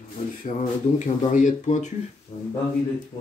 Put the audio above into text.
On va lui faire donc un barillet pointu. Un barillet.